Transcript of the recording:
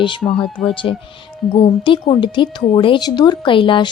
મહત્વ છે. ગોમતી કુંડથી થોડે જ દૂર કૈલાશ.